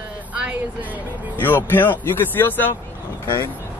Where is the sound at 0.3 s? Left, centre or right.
Centre.